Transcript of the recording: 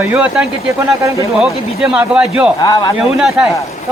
ભાઈઓ હતા ને કે ટેકો ના કરે કે ડોહો કે બીજે માગવા જો, હા, વાત એવું ના થાય.